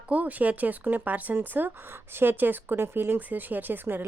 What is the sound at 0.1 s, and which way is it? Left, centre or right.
A woman's voice, centre.